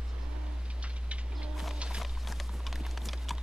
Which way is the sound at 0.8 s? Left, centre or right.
Right.